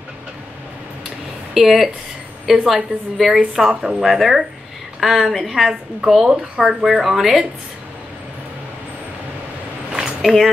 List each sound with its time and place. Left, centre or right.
1.5 s a woman's voice: centre
6.2 s a woman's voice: centre
6.8 s a woman's voice: centre
10.2 s a woman's voice: centre